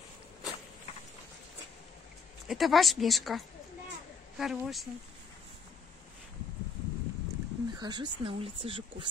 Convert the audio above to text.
Это ваш Мишка? Да. Хороший. Нахожусь на улице Жуковского.